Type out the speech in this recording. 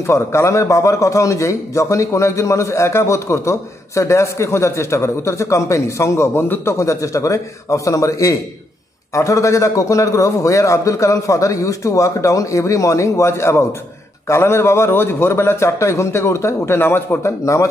For. কালামের বাবার কথা অনুযায়ী যখনই কোনো একজন মানুষ একা বোধ করতো, সে ড্যাশকে খোঁজার চেষ্টা করে। উত্তর হচ্ছে কোম্পানি, সঙ্গ, বন্ধুত্ব খোঁজার চেষ্টা করে, option number A. 18 দাগে the coconut grove where Abdul Kalam father used to walk down every morning was about. কালামের বাবা রোজ ভোরবেলা 4টায় ঘুম থেকে উঠতেন, উঠে নামাজ পড়তেন। নামাজ।